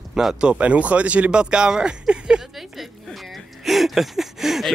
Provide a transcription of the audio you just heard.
Nou, top. En hoe groot is jullie badkamer? Ja, dat weten we even niet meer.